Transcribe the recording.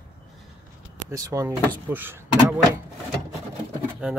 This one you just push that way, and